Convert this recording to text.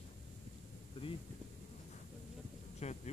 3, 4.